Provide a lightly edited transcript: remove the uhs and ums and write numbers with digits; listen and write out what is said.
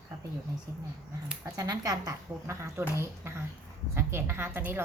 เข้าไปอยู่ในชิ้นงานนะคะ เพราะฉะนั้นการตัดปุ๊บนะคะ ตัวนี้นะคะ สังเกตนะคะ ตอนนี้เรา